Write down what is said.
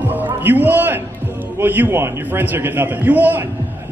You won! Well, you won. Your friends here get nothing. You won!